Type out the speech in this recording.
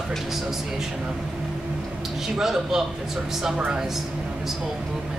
Suffrage Association. She wrote a book that sort of summarized, this whole movement.